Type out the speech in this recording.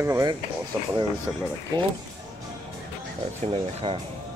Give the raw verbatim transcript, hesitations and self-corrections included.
A ver, vamos a poner el celular aquí. A ver si me deja.